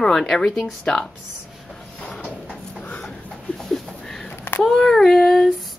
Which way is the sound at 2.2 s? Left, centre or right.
Left.